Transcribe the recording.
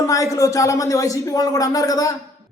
నాయకులు చాలా మంది వైసీపీ వాళ్ళు కూడా అన్నారు కదా.